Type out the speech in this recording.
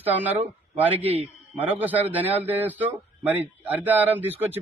ఉన్నారు. వారికి మరొకసారి ధన్యవాదాలు తెలియజేస్తూ మరి హరితహారం తీసుకొచ్చి.